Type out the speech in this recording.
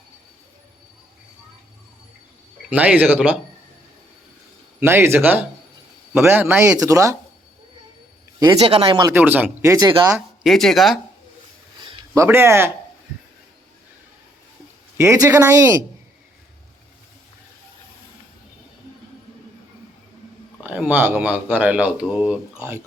नाही यायचं का तुला? नाही यायचं का बाब्या? नाही यायचं तुला? यायचंय का नाही मला तेवढं सांग. यायचंय का? यायचंय का बाबड्या? यायचंय का नाही? काय माग माग करायला होतो काय?